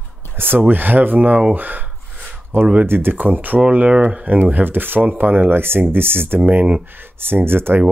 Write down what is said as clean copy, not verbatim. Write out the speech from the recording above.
So we have now already the controller and we have the front panel. I think this is the main thing that I